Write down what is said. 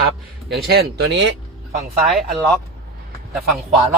ครับ อย่างเช่นตัวนี้ฝั่งซ้าย unlock แต่ฝั่งขวา